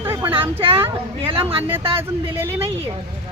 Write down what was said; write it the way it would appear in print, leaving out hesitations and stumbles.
पण आमच्या याला मान्यता अजून दिलेली नाहीये.